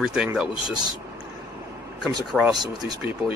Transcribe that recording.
Everything that was just comes across with these people.